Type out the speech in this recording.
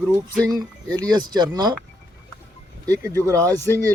روپ سنگھ ایلیاس چرنا، اک جگراج سنگھ۔